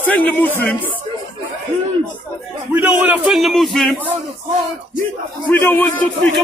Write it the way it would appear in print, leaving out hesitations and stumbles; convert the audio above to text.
Offend the Muslims. We don't want to offend the Muslims. We don't want to speak.